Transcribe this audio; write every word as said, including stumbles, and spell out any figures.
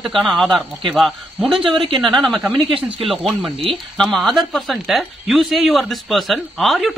ஆதாரம், ஓகேவா? முடிஞ்ச வரைக்கும் என்னன்னா நம்ம கம்யூனிகேஷன் ஸ்கில்ல ஹோன் பண்ணி நம்ம other பர்சன்ட்ட you say you are this person, are you?